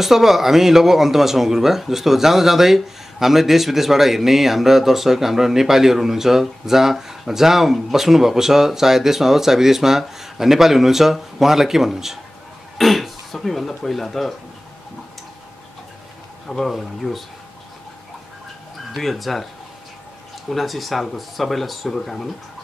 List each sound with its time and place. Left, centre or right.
0.0 s speech: centre
16.4 s speech: centre
18.9 s speech: centre
20.4 s speech: centre